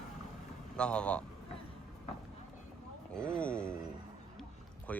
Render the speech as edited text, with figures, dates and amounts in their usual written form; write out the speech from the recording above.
나 봐봐. 오, 거의.